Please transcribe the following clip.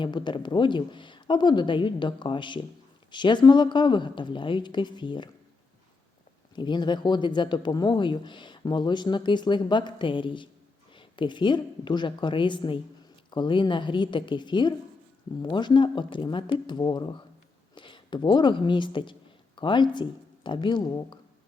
Бутербродів або додають до каші. Ще з молока виготовляють кефір. Він виходить за допомогою молочнокислих бактерій. Кефір дуже корисний. Коли нагріти кефір, можна отримати творог. Творог містить кальцій та білок.